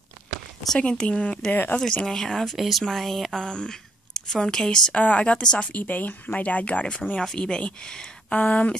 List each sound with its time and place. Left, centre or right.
0.7 s speech: left
1.5 s speech: left
1.8 s speech: centre
2.5 s speech: centre
3.3 s a woman's voice: centre
4.9 s speech: left
5.7 s speech: left
7.2 s speech: centre
8.3 s speech: left